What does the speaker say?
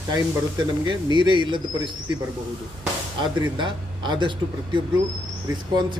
Time ಬರುತ್ತೆ, ನಮಗೆ ನೀರೇ ಇಲ್ಲದ ಪರಿಸ್ಥಿತಿ ಬರಬಹುದು. ಆದ್ದರಿಂದ ಆದಷ್ಟು ಪ್ರತಿಯೊಬ್ಬರು.